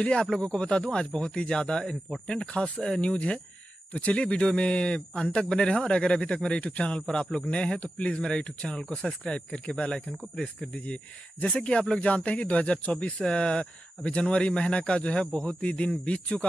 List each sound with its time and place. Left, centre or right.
0.0 s a man's voice: centre